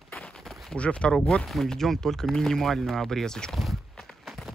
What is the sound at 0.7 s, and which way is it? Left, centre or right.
Speech, left.